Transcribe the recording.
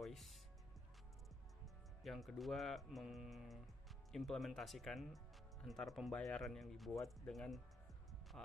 Yang kedua, mengimplementasikan antara pembayaran yang dibuat dengan